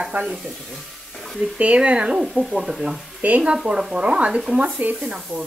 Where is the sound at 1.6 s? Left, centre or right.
Right.